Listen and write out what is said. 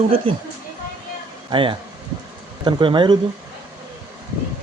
એવું નથી ને? અહીંયા તને કોઈ માર્યું તું?